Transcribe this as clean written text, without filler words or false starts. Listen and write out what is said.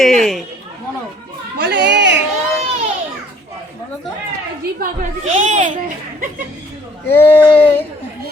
বলে। বলো তো। এ।